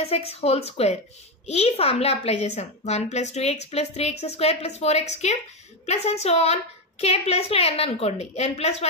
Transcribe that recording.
X whole square. ఈ formula apply చేసాం. 1 plus 2x plus 3x square plus 4x cube plus and so on. K ప్లస్లో ఎన్ అనుకోండి, ఎన్ plus.